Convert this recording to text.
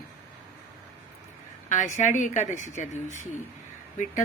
आषाढी एकादशीच्या दिवशी विठ्ठल.